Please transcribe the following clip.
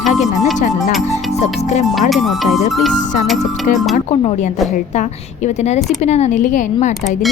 ಹಾಗೆ ನನ್ನ ಚಾನಲ್ನ ಸಬ್ಸ್ಕ್ರೈಬ್ ಮಾಡದೆ ನೋಡ್ತಾ ಇದ್ದರೆ please channel subscribe ಮಾಡ್ಕೊಂಡು ನೋಡಿ ಅಂತ ಹೇಳ್ತಾ ಇವತ್ತಿನ ರೆಸಿಪಿನ ನಾನು ಇಲ್ಲಿಗೆ ಎಂಡ್ ಮಾಡ್ತಾ ಇದ್ದೀನಿ.